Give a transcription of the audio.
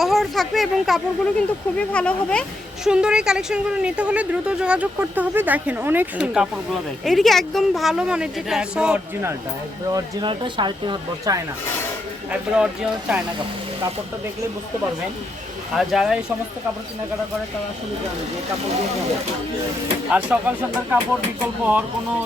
বহর থাকবে এবং কাপড়গুলো কিন্তু খুবই ভালো হবে। সুন্দর এই কালেকশনগুলো নিতে হলে দ্রুত যোগাযোগ করতে হবে। দেখেন অনেক সুন্দর কাপড়গুলো দেখেন, এদিকে একদম ভালো মানের যেটা একবারে অরিজিনালটা, একবারে অরিজিনালটা 3.5 হাত বড় চায়না, একবারে অরিজিনাল চায়না কাপড়। কাপড়টা দেখলেই বুঝতে পারবেন। আর যারা এই সমস্ত কাপড় কেনাকাটা করে তারা আসলে জানে যে কাপড়গুলো কেমন। আর সকাল সন্ধ্যার কাপড় বিকল্প হওয়ার কোনো